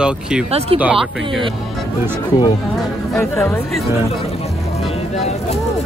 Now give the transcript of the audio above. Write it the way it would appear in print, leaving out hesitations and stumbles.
I'll keep Let's keep walking. Here. It's cool. Are you filming? Yeah.